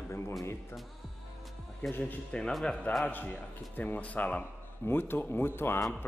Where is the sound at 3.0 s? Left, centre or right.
Left.